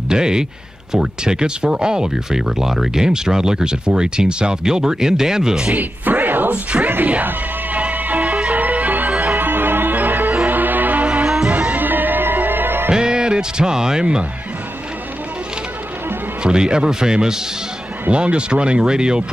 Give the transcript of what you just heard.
Today for tickets for all of your favorite lottery games. Stroud Liquors at 418 South Gilbert in Danville. Cheap Thrills Trivia. And it's time for the ever-famous, longest-running radio